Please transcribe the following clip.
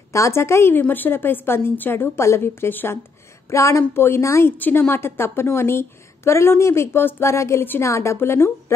తాజాగా ఈ విమర్శలపై స్పందించాడు పల్లవి ప్రశాంత్. ప్రాణం పోయినా ఇచ్చిన మాట తప్పను అని, త్వరలోనే బిగ్ బాస్ ద్వారా గెలిచిన ఆ డబ్బులను